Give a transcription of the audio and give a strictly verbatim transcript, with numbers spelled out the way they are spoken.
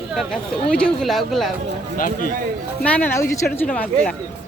কাছে ওই যে ওগুলা ওগুলা ওগুলা। না না না, ওই যে ছোট ছোট মাছগুলা।